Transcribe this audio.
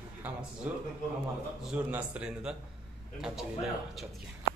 Hammasi zo'r, hamma zo'r настроение da, kamchiliklar yo'q, чётко.